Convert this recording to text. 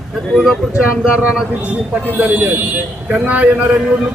या तुळजापूरचे आमदार राणाजगजितसिंह पाटील झालेले आहेत. त्यांना येणाऱ्या निवडणूक.